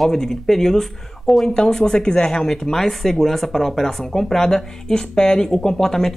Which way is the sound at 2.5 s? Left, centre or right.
Centre.